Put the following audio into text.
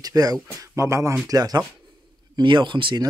يتباعوا مع بعضهم ثلاثة 150.